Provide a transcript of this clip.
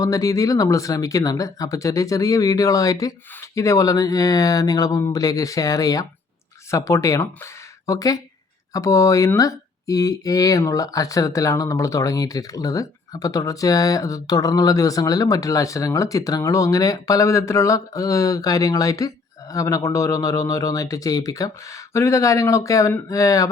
രീതിയിൽ നമ്മൾ ശ്രമിക്കുന്നുണ്ട്. അപ്പോൾ ചെറിയ ചെറിയ വീഡിയോകളായിട്ട് ഇതേപോലെ നിങ്ങളുടെ മുമ്പിലേക്ക് ഷെയർ ചെയ്യാം, സപ്പോർട്ട് ചെയ്യണം. ഓക്കെ, അപ്പോൾ ഇന്ന് ഈ എ എന്നുള്ള അക്ഷരത്തിലാണ് നമ്മൾ തുടങ്ങിയിട്ടുള്ളത്. അപ്പോൾ തുടർന്നുള്ള ദിവസങ്ങളിൽ മറ്റുള്ള അക്ഷരങ്ങളും ചിത്രങ്ങളും അങ്ങനെ പല വിധത്തിലുള്ള കാര്യങ്ങളായിട്ട് അവനെ കൊണ്ട് ഓരോന്നോരോന്നോരോന്നായിട്ട് ചെയ്യിപ്പിക്കാം. ഒരുവിധ കാര്യങ്ങളൊക്കെ അവൻ.